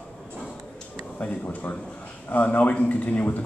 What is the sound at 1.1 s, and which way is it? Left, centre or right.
A man's voice, left.